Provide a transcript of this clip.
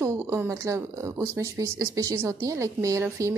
मतलब उसमें स्पीशीज़ होती हैं, लाइक मेल और फीमेल।